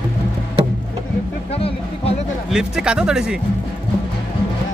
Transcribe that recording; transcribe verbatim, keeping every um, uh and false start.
Lipstick खातो थोडीशी.